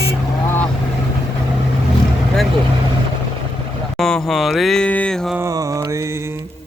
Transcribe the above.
Mango. Hare Hare.